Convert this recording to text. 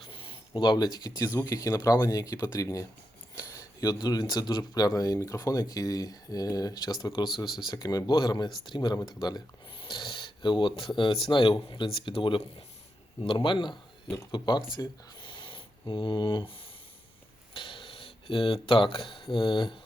Улавлює тільки ті звуки, які направлені, які потрібні. І от він це дуже популярний мікрофон, який часто використовується всякими блогерами, стрімерами і так далі. От. Ціна його, в принципі, доволі нормальна. Я купив по акції. Так.